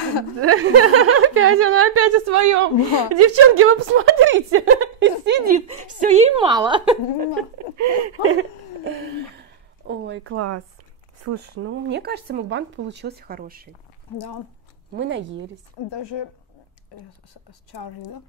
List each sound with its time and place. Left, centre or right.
0.4 s speech: right; by 7.2 s centre
7.3 s speech: right
9.4 s a sound: right
11.2 s speech: right
14.1 s speech: left
15.0 s speech: right
15.9 s a woman's voice: left
17.5 s speech: left